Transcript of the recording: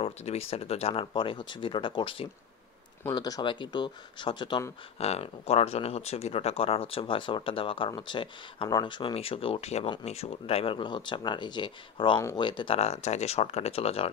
পরবর্তীতে বিস্তারিত জানার পরে হচ্ছে ভিডিওটা করছি। মূলত সবাইকে একটু সচেতন করার জন্য হচ্ছে ভিডিওটা করার হচ্ছে ভয়েস ওভারটা দেওয়া। কারণ হচ্ছে আমরা অনেক সময় মিশুকে উঠি এবং মিশু ড্রাইভারগুলো হচ্ছে আপনার এই যে রং ওয়েতে তারা চায় যে শর্টকাটে চলে যাওয়ার।